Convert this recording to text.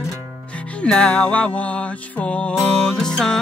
Now I watch for the sun.